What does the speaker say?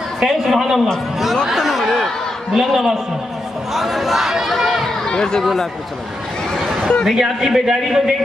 कहें सुभान अल्लाह बुलंद आवाज से। फिर से गोला पे चला। देखिए आपकी बेदारी को देख।